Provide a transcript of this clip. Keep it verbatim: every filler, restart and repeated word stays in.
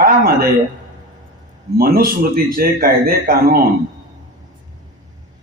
काळामध्ये मनुस्मृतीचे कायदे कानून.